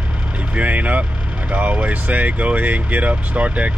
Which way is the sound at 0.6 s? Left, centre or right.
Right.